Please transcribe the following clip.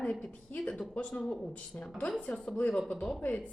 Підхід до кожного учня. Доньці особливо подобається.